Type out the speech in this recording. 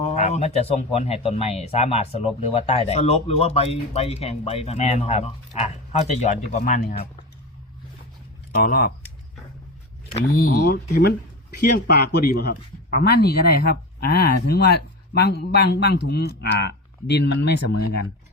ครับ มันจะส่งผลให้ต้นไม้สามารถสลบหรือว่าตายได้ สลบหรือว่าใบแห้งใบนั่น แม่นครับ เนาะ อ่ะเขาจะหยอดอยู่ประมาณนี้ครับ ต่อรอบ นี่ อ๋อเห็นมันเพียงปากพอดีป่ะครับ ประมาณนี้ก็ได้ครับ ถึงว่าบางถุง ดินมันไม่เสมอกัน